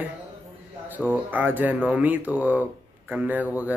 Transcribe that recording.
सो आज है नौमी, तो कन्या वगैरह।